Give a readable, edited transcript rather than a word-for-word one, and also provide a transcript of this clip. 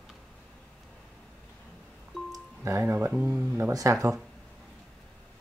Đấy, nó vẫn sạc thôi.